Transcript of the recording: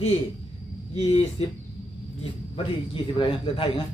ที่ 20 วันที่ 20 อะไรนะเดือนไทยนะ